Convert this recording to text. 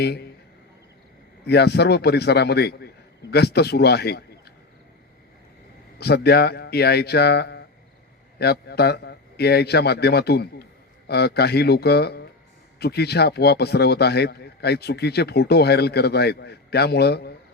या सर्व परिसरामध्ये गस्त सुरू आहे. सध्या एआयच्या माध्यमातून काही लोक चुकीच्या अफवा पसरवत आहेत, काही चुकीचे फोटो व्हायरल करत आहेत. त्यामुळं.